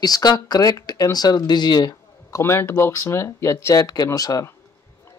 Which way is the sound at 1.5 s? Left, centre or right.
Left.